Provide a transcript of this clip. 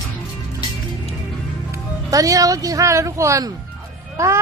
ตอนนี้เราก็กินข้าวแล้วทุกคน